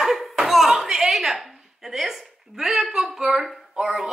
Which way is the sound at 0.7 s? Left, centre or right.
Centre.